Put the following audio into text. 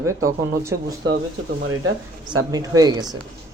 তখন হচ্ছে বুঝতে হবে যে তোমার এটা সাবমিট হয়ে গেছে।